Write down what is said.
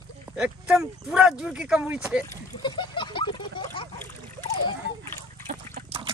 Ekdam pura jur ke kamurise.